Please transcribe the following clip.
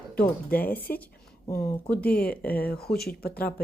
Топ-10, куди хочуть потрапити.